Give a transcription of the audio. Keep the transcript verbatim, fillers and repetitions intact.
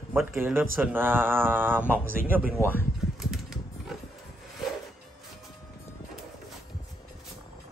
Mất cái lớp sơn à, mỏng dính ở bên ngoài.